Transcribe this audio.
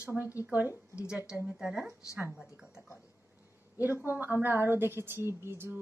সময় কি করে? লিজার টাইমে তারা সাংবাদিকতা করে। এরকম আমরা আরও দেখেছি বিজু।